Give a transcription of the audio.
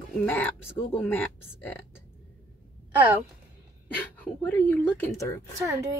Maps, Google Maps at? Oh. What are you looking through? Sorry, I'm doing.